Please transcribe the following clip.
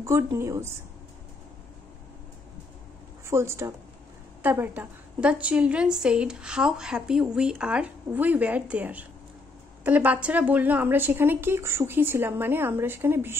Good news, full stop. তারপরটা, the children said how happy we were there. তাহলে বাচ্চারা বললো আমরা সেখানে কি সুখী ছিলাম, মানে আমরা সেখানে।